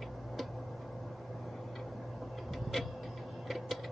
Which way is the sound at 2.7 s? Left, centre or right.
Centre.